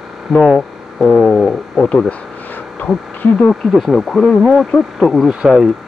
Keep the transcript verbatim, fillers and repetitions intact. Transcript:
の音です。時々ですね、これもうちょっとうるさい。